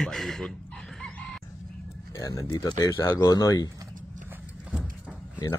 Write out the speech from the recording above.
Paibon. Ayan, nandito tayo sa Hagonoy. Hindi na.